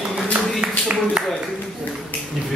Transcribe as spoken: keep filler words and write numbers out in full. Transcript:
Не берите с собой медаль.